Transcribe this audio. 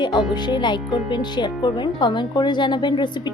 অবশ্যই লাইক করবেন, শেয়ার করবেন, কমেন্ট করে জানাবেন রেসিপি।